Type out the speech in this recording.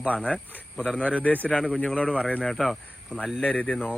നോമ്പാണ്. മുതിർന്നവരെ ഉദ്ദേശിച്ചിട്ടാണ് കുഞ്ഞുങ്ങളോട് പറയുന്നത് കേട്ടോ. അപ്പൊ നല്ല രീതിയിൽ.